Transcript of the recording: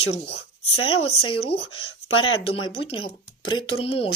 Рух. Це оцей рух вперед до майбутнього приторможує.